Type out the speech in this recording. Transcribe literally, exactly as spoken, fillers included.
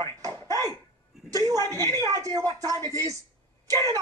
Hey! Do you have any idea what time it is? Get in the